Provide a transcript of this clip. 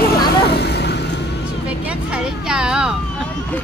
Chị phải kết thải đi chào.